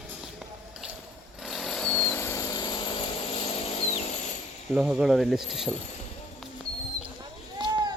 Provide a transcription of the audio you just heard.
Lohagara rail station.